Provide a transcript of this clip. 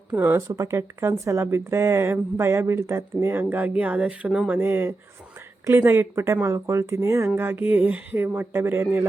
ಸ್ವಲ್ಪ ಕೆಟ್ಟ ಕನಸೆಲ್ಲ ಬಿದ್ದರೆ ಭಯ ಬೀಳ್ತಾ ಇರ್ತೀನಿ. ಹಂಗಾಗಿ ಆದಷ್ಟು ಮನೆ ಕ್ಲೀನಾಗಿ ಇಟ್ಬಿಟ್ಟೆ ಮಲ್ಕೊಳ್ತೀನಿ. ಹಂಗಾಗಿ ಈ ಮೊಟ್ಟೆ ಬಿರಿಯಾನಿ ಎಲ್ಲ.